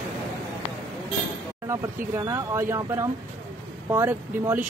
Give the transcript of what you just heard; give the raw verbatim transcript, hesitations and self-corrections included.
प्रतीक रैना। आज यहाँ पर हम पार्क डिमोलिश।